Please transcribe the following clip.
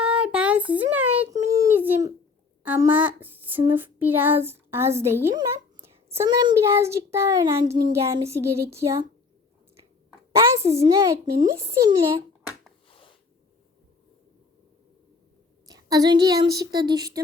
Ben sizin öğretmeninizim. Ama sınıf biraz az değil mi? Sanırım birazcık daha öğrencinin gelmesi gerekiyor. Ben sizin öğretmeniniz Simli. Az önce yanlışlıkla düştüm.